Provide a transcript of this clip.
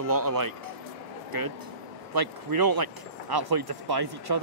A lot of like good. Like we don't like absolutely despise each other.